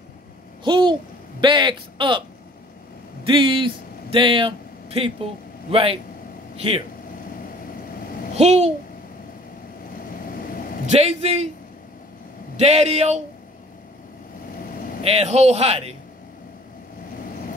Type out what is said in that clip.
Who backs up these damn people right here? Who? Jay-Z, Daddy-O, and Ho Hottie.